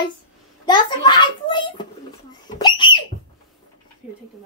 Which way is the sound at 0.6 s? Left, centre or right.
Centre.